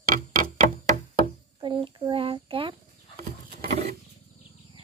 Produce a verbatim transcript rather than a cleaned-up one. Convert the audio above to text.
Con cua cáp.